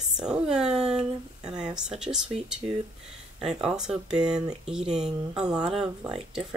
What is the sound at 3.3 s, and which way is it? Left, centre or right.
Speech, centre.